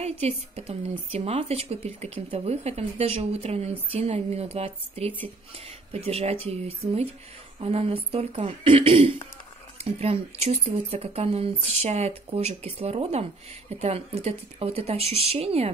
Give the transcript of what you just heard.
Потом нанести масочку перед каким-то выходом, даже утром нанести на минут 20-30, подержать ее и смыть. Она настолько прям чувствуется, как она насыщает кожу кислородом. Это вот это ощущение.